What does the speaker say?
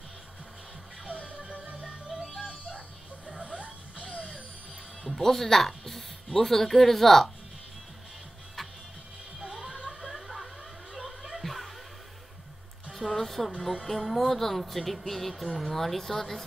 ボスだ。ボスが来るぞ。そろそろ冒険モードの釣りビジも終わりそうです。